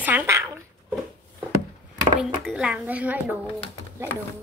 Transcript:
Sáng tạo. Mình tự làm đây, lại đồ.